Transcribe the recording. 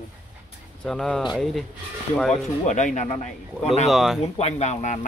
Cho nó ấy đi. Chưa có chú ở đây là nó lại con nào Đúng rồi. Muốn quanh vào là.